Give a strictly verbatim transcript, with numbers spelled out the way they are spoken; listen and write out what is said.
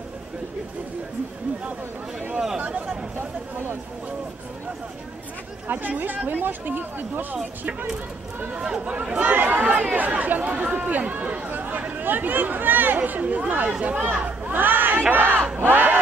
А чуєш, ви можете їхати до Шевченка. Шевченка до зупинки. В общем, не знаю, де куди.